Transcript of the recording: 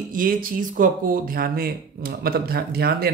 ये चीज़ को आपको ध्यान में मतलब ध्यान देना।